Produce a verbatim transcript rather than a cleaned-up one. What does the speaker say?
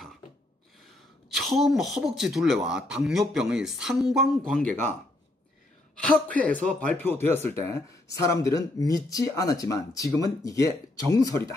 처음 허벅지 둘레와 당뇨병의 상관관계가 학회에서 발표되었을 때 사람들은 믿지 않았지만 지금은 이게 정설이다.